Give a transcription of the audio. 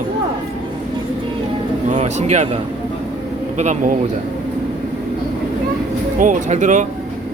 어, 신기하다. 아빠도 한번 먹어보자. 오, 잘 들어.